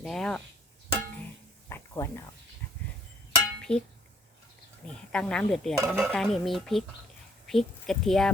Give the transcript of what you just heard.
แล้ว ปัดขวนออก พริก นี่ตั้งน้ำเดือดๆแล้วนะคะ นี่มีพริกกระเทียม